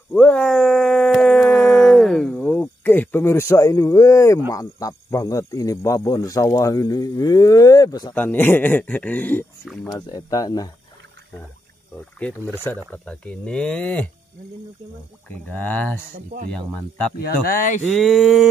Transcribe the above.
Weh, oke pemirsa ini, weh, mantap banget ini babon sawah ini, weh, besar nih si Mas Eta. Nah, oke pemirsa, dapat lagi nih. Oke guys, itu yang mantap ya, itu. Guys.